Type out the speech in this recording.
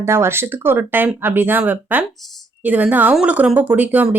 தான் வருஷத்துக்கு ஒரு டைம் அப்படி தான் வைப்பேன். இது வந்து அவங்களுக்கு ரொம்ப பிடிக்கும்.